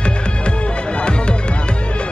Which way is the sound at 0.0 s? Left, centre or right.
Left.